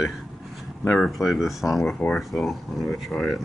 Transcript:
Never played this song before, so I'm gonna try it.